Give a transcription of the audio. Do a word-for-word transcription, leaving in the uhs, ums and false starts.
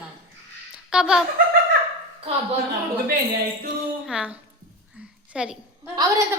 ಕಬಾಬ್. ಕಬಾಬ್. ನಮ್ಗೆ ಬೇನೆ ಆಯ್ತು. ಹಾ, ಸರಿ. ಅವರೆಂತ.